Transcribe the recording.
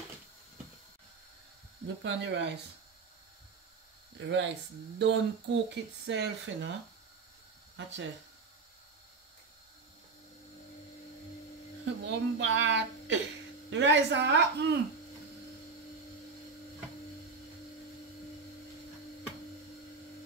Look on the rice. The rice done cook itself, you know. Watch it. Bombard. The rice a happen.